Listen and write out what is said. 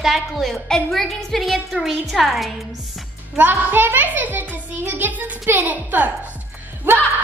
That glue, and we're going to be spinning it 3 times. Rock, paper, scissors to see who gets to spin it first. Rock,